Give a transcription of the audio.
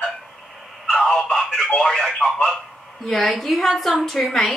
A whole bucket of Oreo chocolate. Yeah, you had some too, mate.